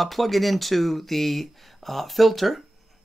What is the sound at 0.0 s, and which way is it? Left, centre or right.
Speech, centre.